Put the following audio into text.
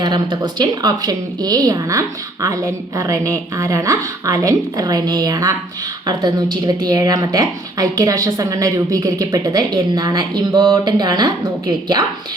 126-ാമത്തെ question option A ആണ്, Allen Rene. ആരാണ്? Allen റെനെയാണ്. അടുത്തത് 127-ാമത്തെ, ഐക്യരാഷ്ട്ര സംഘടന രൂപീകരിക്കപ്പെട്ടത് എന്നാണ്? ഇമ്പോർട്ടന്റ് ആണ്, നോക്കി വെക്കുക.